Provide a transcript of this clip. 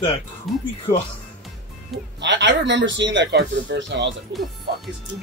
The Kubi card. I remember seeing that card for the first time. I was like, who the fuck is Kubi?